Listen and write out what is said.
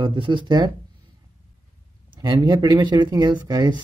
This is that, and we have pretty much everything else, guys.